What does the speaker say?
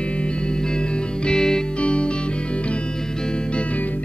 (no speech)